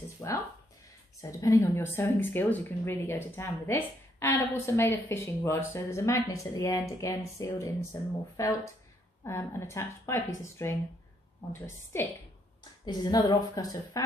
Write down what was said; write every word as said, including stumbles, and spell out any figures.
As well. So depending on your sewing skills, you can really go to town with this. And I've also made a fishing rod. So there's a magnet at the end, again sealed in some more felt, um, and attached by a piece of string onto a stick. This is another offcut of fabric.